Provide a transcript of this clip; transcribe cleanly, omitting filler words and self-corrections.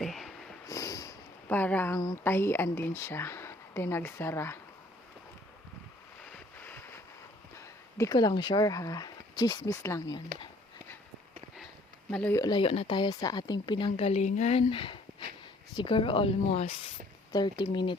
Parang tahian din siya. Then nagsara. Di ko lang sure ha. Chismis lang yun. Malayo-layo na tayo sa ating pinanggalingan. Siguro almost 30 minutes.